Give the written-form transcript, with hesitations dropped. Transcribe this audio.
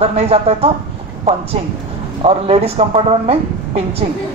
नहीं जाता है तो पंचिंग, और लेडीज कंपार्टमेंट में पिंचिंग।